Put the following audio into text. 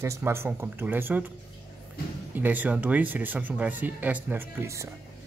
C'est un smartphone comme tous les autres. Il est sur Android, c'est le Samsung Galaxy S9 Plus.